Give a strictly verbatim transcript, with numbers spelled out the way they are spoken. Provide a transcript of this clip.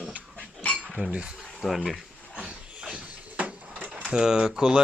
Далі. Далі. Е,